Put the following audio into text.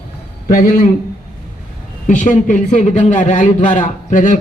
ప్రజలని విషయం తెలిసే విధంగా ర్యాలీ ద్వారా ప్రజలకు.